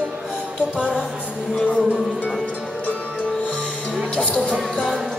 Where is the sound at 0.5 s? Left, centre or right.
Right.